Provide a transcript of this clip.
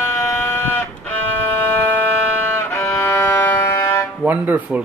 Wonderful.